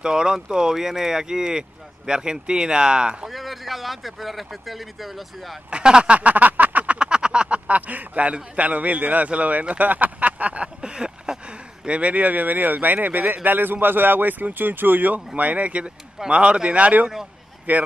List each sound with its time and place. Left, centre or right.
0.0 s speech: centre
3.3 s speech: centre
5.7 s a man's voice: centre
6.1 s a sound: right
7.0 s a man's voice: centre; by 17.8 s right